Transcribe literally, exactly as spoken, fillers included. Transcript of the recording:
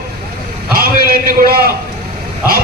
హామీలన్నీ కూడా.